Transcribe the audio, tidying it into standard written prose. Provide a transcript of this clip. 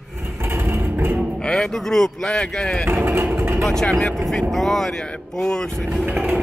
É do grupo, lá é loteamento Vitória, é posto.